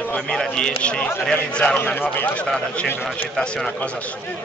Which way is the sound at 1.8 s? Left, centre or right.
Left.